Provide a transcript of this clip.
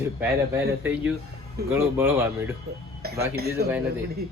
ભારે ભારે થઈ ગયું, ગળું બળવા માંડ્યું, બાકી બીજું કાંઈ નથી.